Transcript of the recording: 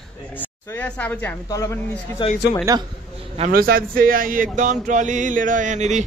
So yes, अब चाहिँ हामी तल पनि निस्किसकेको छौँ होइन। हाम्रो साथी चाहिँ यहाँ एकदम ट्रली लिएर यहाँनिर।